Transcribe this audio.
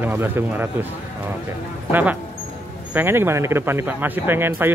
15.500. Oke. Nah Pak, pengennya gimana nih ke depan nih Pak? Masih pengen Pak?